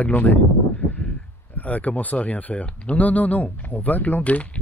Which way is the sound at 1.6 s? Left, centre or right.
Left.